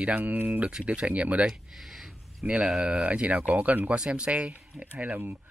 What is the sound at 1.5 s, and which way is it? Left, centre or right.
Speech, centre.